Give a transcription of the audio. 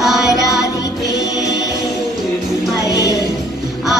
ஆராதிப்பேன் உம்மையே.